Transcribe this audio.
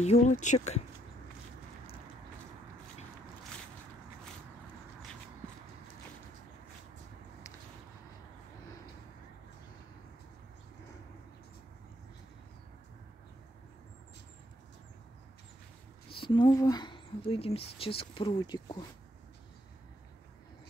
Елочек. Снова выйдем сейчас к прудику.